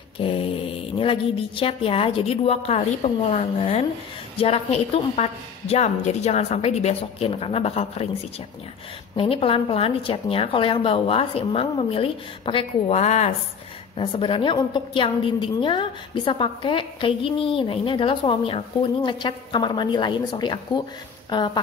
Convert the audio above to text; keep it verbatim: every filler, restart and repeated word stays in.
Oke, ini lagi dicat ya. Jadi dua kali pengulangan, jaraknya itu empat jam. Jadi jangan sampai dibesokin karena bakal kering si catnya. Nah, ini pelan-pelan dicatnya. Kalau yang bawah si Emang memilih pakai kuas. Nah, sebenarnya untuk yang dindingnya bisa pakai kayak gini. Nah, ini adalah suami aku, ini ngecat kamar mandi lain. Sorry aku uh,